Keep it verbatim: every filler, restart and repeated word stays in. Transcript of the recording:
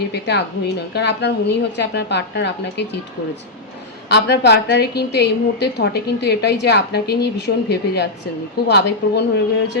পেতে আগ্রহী নন, কারণ আপনার মনেই হচ্ছে আপনার পার্টনার আপনাকে চিট করেছে। আপনার পার্টনারের কিন্তু এই মুহূর্তে থটে কিন্তু এটাই যে আপনাকে নিয়ে ভীষণ ভেবে যাচ্ছেন, খুব আবেগপ্রবণ হয়ে রয়েছে।